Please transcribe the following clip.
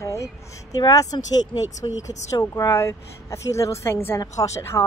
There are some techniques where you could still grow a few little things in a pot at home.